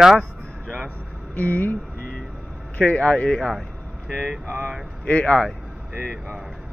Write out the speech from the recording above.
Just. Just. E. E. K I A I. K I. A I. A I.